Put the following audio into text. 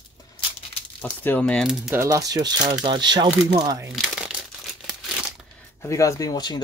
But still, man, the Illustrious Charizard shall be mine. Have you guys been watching